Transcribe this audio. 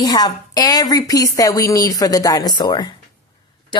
We have every piece that we need for the dinosaur.